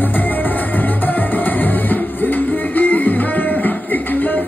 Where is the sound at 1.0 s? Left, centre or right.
Left.